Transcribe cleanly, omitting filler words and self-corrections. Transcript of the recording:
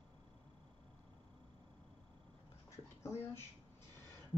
Patrik Elias.